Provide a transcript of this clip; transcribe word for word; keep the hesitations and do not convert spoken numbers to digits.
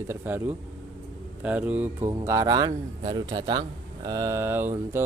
Terbaru, baru bongkaran, baru datang uh, untuk.